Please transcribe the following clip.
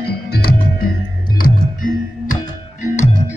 (no speech)